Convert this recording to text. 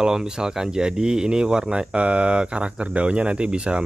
Kalau misalkan jadi ini warna karakter daunnya nanti bisa